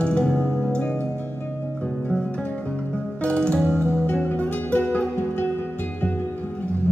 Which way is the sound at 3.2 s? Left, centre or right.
Centre.